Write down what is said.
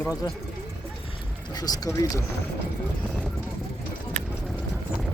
Drodze to wszystko widzą.